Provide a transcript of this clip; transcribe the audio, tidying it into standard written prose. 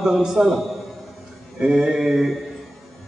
דרמסלה.